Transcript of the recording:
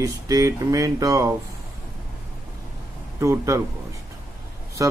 Statement of total cost.